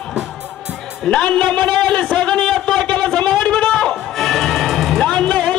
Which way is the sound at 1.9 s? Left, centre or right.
Centre.